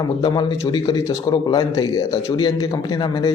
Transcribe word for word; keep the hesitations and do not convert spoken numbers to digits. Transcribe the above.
મુદ્દામાલની ચોરી કરી તસ્કરો પલાયન થઈ ગયા હતા. ચોરી અંગે કંપનીના મેનેજર.